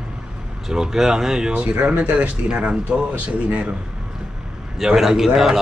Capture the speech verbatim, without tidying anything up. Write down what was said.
Se lo quedan ellos. Si realmente destinaran todo ese dinero para Ya hubieran quitado ayudar a la